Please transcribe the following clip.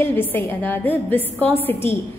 விசை, அதாவது விஸ்காசிட்டி.